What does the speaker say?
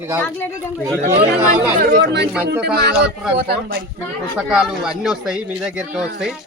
మీకు పుస్తకాలు అన్నీ వస్తాయి, మీ దగ్గరికి వస్తాయి.